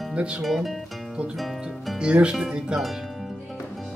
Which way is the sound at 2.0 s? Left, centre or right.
Centre.